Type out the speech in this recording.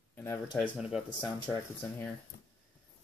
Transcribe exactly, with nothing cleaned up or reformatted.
An advertisement about the soundtrack that's in here.